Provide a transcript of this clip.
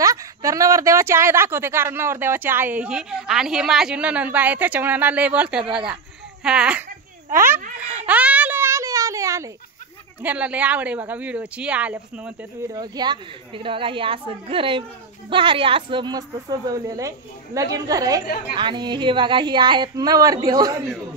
तर नवरदेवाची आई दाखवते, कारण नवरदेवाची आई आहे ही आणि ही माझी ननंद बाई आहे, त्याच्यामुळे ना लय बोलतात बघा. हा हा? आले आले आले आले. ह्यांना लय आवड आहे बघा व्हिडिओची, आल्यापासून म्हणतात व्हिडिओ घ्या. इकडे बघा, हे असं घर आहे भारी, असं मस्त सजवलेलं आहे, लगीन घर आहे. आणि हे बघा, ही आहेत नवरदेव.